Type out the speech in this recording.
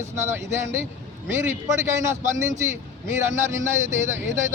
ఇదే అండి. మీరు ఇప్పటికైనా స్పందించి మీరు అన్నారు నిన్న ఏదైతే.